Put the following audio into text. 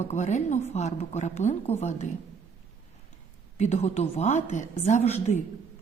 Акварельну фарбу, краплинку води. Підготувати завжди.